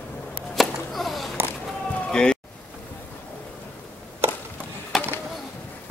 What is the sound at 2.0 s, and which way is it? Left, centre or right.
Music, centre.